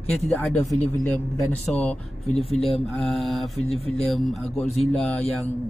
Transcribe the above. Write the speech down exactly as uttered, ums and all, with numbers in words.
Kita tidak ada filem-filem dinosaur, filem-filem uh, filem-filem uh, Godzilla yang.